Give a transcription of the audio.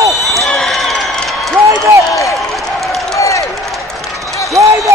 Drive it! Drive it!